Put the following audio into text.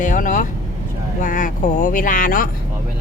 แล้วเนาะ ใช่ ว่าขอเวลาเนาะ ขอเวล